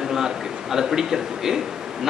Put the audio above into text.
இருக்குது. அதை பிடிக்கிறதுக்கு.